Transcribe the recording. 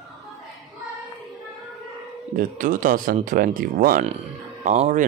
The 2021 Aurion.